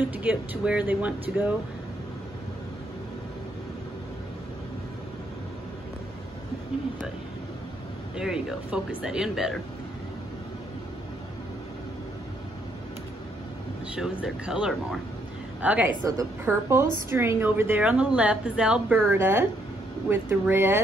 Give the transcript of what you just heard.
To get to where they want to go. There you go, focus that in better. It shows their color more. Okay, so the purple string over there on the left is Alberta with the red.